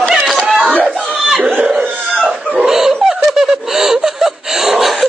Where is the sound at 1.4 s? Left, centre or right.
Right.